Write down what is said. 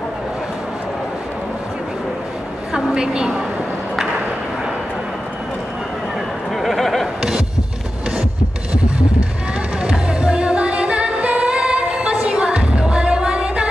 完璧。